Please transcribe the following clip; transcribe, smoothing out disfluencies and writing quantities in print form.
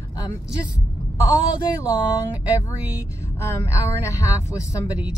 Just all day long, every hour and a half with somebody.